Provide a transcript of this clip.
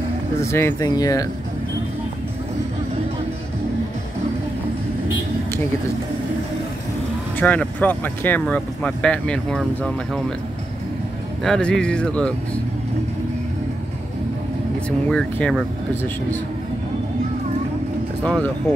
Doesn't say anything yet. Can't get this. I'm trying to prop my camera up with my Batman horns on my helmet. Not as easy as it looks. Get some weird camera positions. As long as it holds.